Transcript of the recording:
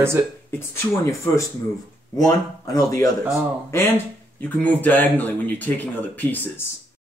Is it? It's 2 on your first move, 1 on all the others. Oh. And you can move diagonally when you're taking other pieces.